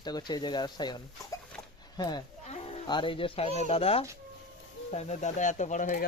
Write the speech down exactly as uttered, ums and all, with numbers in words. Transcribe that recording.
চেষ্টা করছে এই জায়গায় সায়ন। হ্যাঁ, আর এই যে সায়নের দাদা, সায়নের দাদা এত বড় হয়ে গেল।